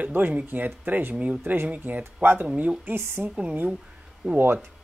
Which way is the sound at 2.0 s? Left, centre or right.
Right.